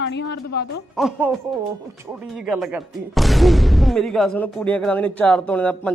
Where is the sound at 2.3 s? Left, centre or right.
Centre.